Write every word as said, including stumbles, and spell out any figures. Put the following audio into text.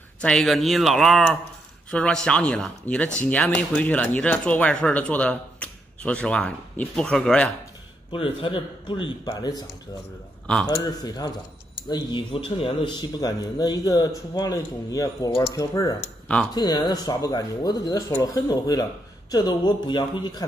再一个，你姥姥说实话想你了，你这几年没回去了，你这做外事的做的，说实话你不合格呀。不是，他这不是一般的脏，知道不知道？啊，他是非常脏，那衣服成天都洗不干净，那一个厨房的东西啊，锅碗瓢盆啊，啊，成天都刷不干净。我都给他说了很多回了，这都我不想回去看。